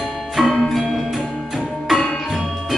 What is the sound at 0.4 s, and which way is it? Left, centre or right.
Music, centre.